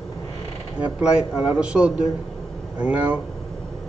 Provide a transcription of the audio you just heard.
I apply a lot of solder, and now